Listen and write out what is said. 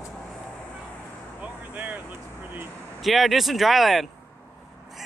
Over there it looks pretty. JR, do some dry land.